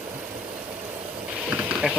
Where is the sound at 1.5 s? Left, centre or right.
Centre.